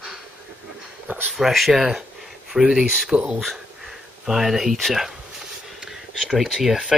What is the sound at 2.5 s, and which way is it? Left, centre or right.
Speech, centre.